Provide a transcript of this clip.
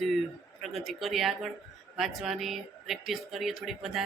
પ્રગતિ કરીએ આગળ, વાંચવાની પ્રેક્ટિસ કરીએ થોડીક વધારે.